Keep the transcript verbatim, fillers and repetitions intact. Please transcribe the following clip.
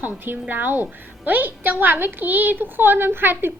ของทีมเราเอ้ย จังหวะเมื่อกี้ทุกคนมันพายติด